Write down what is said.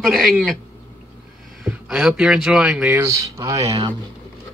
Happening? I hope you're enjoying these. I am.